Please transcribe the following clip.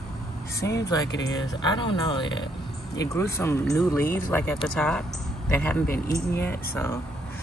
Seems like it is. I don't know yet. It grew some new leaves like at the top that haven't been eaten yet, so.